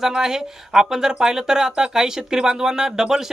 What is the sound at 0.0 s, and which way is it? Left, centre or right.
Speech, centre.